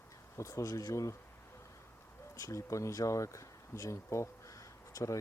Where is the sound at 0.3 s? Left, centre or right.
Left.